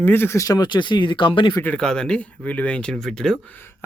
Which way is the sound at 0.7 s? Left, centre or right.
Left.